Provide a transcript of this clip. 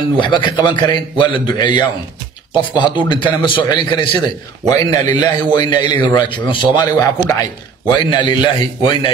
Waxba ka qaban karayn, waa la duceeyaa un. Qofku hadduu dhintana ma soo celin karay. Sida waa inna lilaahi wa inna ilayhi raajicuun. Soomaaliya waxaa ku dhacay waa inna lilaahi wa inna.